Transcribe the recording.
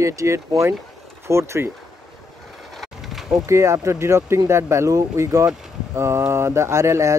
88.43. Okay, after deducting that value, we got the RL as.